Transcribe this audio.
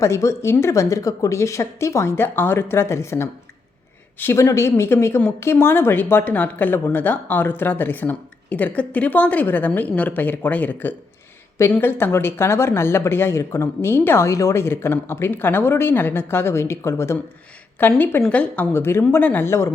பதிவு இன்று வந்திருக்கக்கூடிய சக்தி வாய்ந்த ஆருத்ரா தரிசனம். சிவனுடைய மிக மிக முக்கியமான வழிபாட்டு நாட்களில் ஒன்று தான் ஆருத்ரா தரிசனம். இதற்கு திருவாதிரை விரதம்னு இன்னொரு பெயர் கூட இருக்குது. பெண்கள் தங்களுடைய கணவர் நல்லபடியாக இருக்கணும், நீண்ட ஆயுளோடு இருக்கணும் அப்படின்னு கணவருடைய நலனுக்காக வேண்டிக் கொள்வதும், கன்னி பெண்கள் அவங்க விரும்பின நல்ல ஒரு